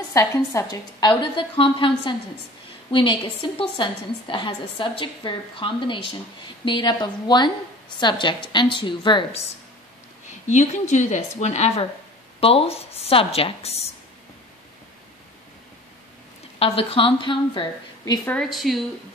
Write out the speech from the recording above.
The second subject out of the compound sentence, we make a simple sentence that has a subject-verb combination made up of one subject and two verbs. You can do this whenever both subjects of the compound verb refer to